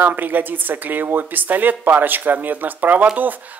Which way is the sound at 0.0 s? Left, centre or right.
Right.